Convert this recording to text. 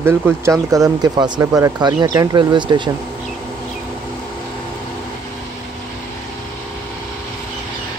बिल्कुल चंद कदम के फासले पर है खारियां cantt railway station.